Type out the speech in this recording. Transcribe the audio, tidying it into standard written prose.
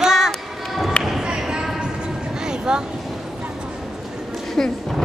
Vai, va.